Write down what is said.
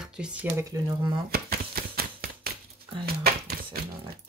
Ici avec le Normand. Alors, concernant la